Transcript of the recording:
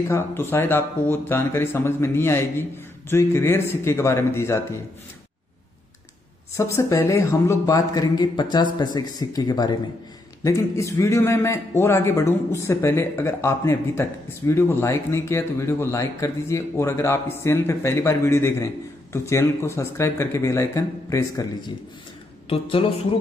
देखा तो शायद आपको वो जानकारी समझ में नहीं आएगी जो एक रेयर सिक्के के बारे में दी जाती है। सबसे पहले हम लोग बात करेंगे 50 पैसे के सिक्के के बारे में, लेकिन इस वीडियो में मैं और आगे बढ़ूं उससे पहले अगर आपने अभी तक इस वीडियो को लाइक नहीं किया तो वीडियो को लाइक कर दीजिए, और अगर आप इस चैनल पर पहली बार वीडियो देख रहे हैं तो चैनल को सब्सक्राइब करके bell icon press कर लीजिए। तो चलो शुरू।